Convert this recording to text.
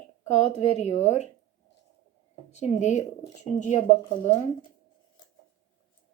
Kağıt veriyor. Şimdi üçüncüye bakalım.